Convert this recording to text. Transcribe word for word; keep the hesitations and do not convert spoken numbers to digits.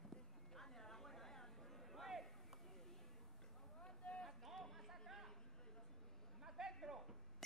No, más acá. Más dentro.